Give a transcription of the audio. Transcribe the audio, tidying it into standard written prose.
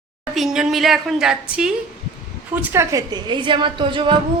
তিনজন মিলে এখন যাচ্ছি ফুচকা খেতে। এই যে আমার তোজোবাবু।